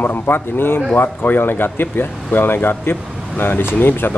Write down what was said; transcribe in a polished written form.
Nomor 4 ini buat coil negatif ya, coil negatif. Nah, di sini bisa.